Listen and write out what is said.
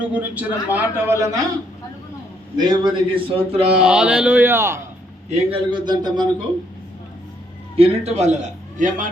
గురించిన మాట వలన. దేవునికి స్తోత్రం. హల్లెలూయా. ఏం కలుగుద్దంట మనకు? వినుట వలన. ఏ మాట?